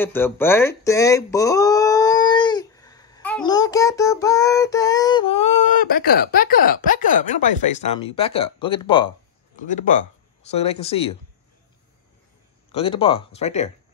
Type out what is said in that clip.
At the birthday boy. Look at the birthday boy. Back up, back up, back up. Ain't nobody FaceTime you. Back up. Go get the ball. Go get the ball so they can see you. Go get the ball. It's right there.